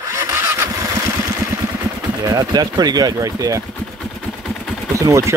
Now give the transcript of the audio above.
Yeah, that's pretty good right there. Listen to it.